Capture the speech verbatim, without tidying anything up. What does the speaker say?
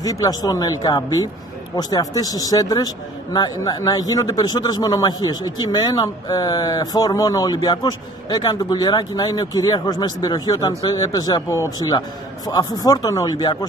Δίπλα στον Ελ Κααμπί, ώστε αυτές οι σέντρες να, να, να γίνονται περισσότερες μονομαχίες. Εκεί με ένα ε, φορ μόνο ο Ολυμπιακός έκανε τον Κουλιεράκη να είναι ο κυρίαρχος μέσα στην περιοχή όταν έπαιζε από ψηλά. Αφού φόρτωνε ο Ολυμπιακός.